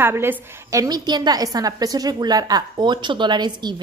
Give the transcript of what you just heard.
En mi tienda están a precio regular a $8.